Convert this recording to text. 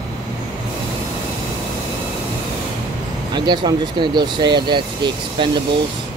I guess I'm just gonna go say that's the Expendables.